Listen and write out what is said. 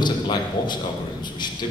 At black box algorithms, which